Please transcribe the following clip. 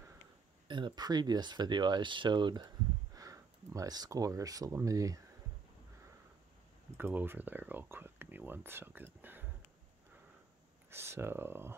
In a previous video, I showed my score, so let me go over there real quick. Give me 1 second. So,